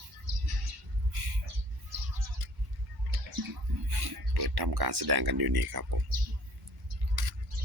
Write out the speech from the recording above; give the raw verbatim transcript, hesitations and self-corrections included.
เปิดทำการแสดงกันอยู่นี่ครับผม